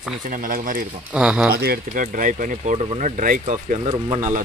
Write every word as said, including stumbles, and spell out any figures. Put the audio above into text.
சின்ன சின்ன மிளகு மாதிரி இருக்கும். ஆஹா. அது எடுத்துட்டு ட்ரை பண்ணி பவுடர் பண்ணால் ட்ரை காஃபி வந்து ரொம்ப நல்லா.